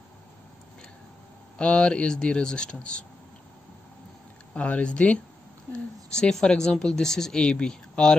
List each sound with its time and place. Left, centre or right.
1.6 s speech: centre
4.6 s speech: centre